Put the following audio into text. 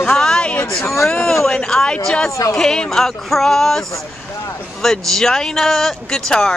Hi, it's Rue, and I just came across Vagina Guitar.